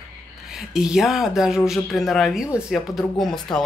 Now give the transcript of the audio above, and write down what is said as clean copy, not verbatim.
И я даже уже приноровилась, я по-другому стала.